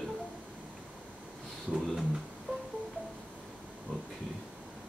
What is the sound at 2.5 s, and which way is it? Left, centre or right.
Music, centre.